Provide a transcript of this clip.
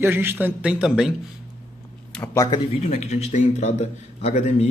E a gente tem também a placa de vídeo, né, que a gente tem entrada HDMI.